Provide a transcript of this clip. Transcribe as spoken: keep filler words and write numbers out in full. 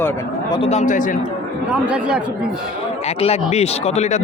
পারবেন। কত দাম চাইছেন? দাম চাইছি একশো বিশ। এক লাখ বিশ। কত লিটার?